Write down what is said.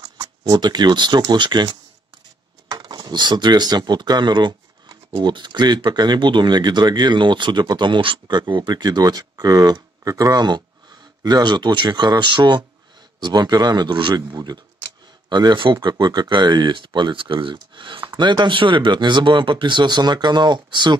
Вот такие вот стеклышки с отверстием под камеру. Вот. Клеить пока не буду, у меня гидрогель, но вот судя по тому, как его прикидывать к экрану, ляжет очень хорошо, с бамперами дружить будет. Олеофоб какой-какая есть, палец скользит. На этом все, ребят. Не забываем подписываться на канал. Ссылки.